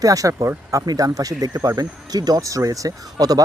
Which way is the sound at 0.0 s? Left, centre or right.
Right.